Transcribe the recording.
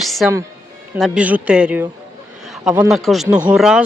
На біжутерію. А вона кожного разу.